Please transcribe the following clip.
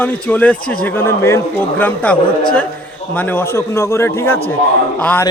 আমি চলে এসেছি যেখানে মেন প্রোগ্রামটা হচ্ছে, মানে অশোকনগরে, ঠিক আছে। আর